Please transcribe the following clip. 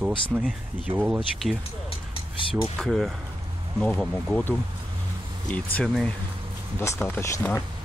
Сосны, елочки, все к Новому году. И цены достаточно.